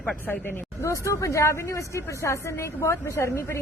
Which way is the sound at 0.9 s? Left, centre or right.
Left.